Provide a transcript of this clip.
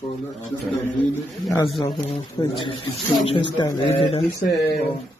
Chesterville. Nazo-ke bafowethu, Chesterville la. Ise.